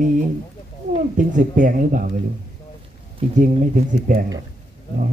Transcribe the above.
มีถึง10แปลงหรือเปล่าไม่รู้ จริงๆไม่ถึง10แปลงหรอกเนาะ